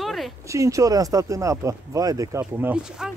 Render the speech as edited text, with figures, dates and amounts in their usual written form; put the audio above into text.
5 ore am stat în apă. Vai de capul meu. Deci.